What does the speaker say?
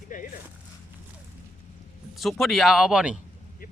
สุกพอดีเอาบ่นี่